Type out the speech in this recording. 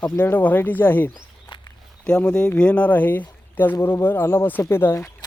आपल्याकडे व्हरायटी ज्या आहेत त्यामध्ये VNR आहे, त्याचबरोबर अलाहाबाद सफेद आहे.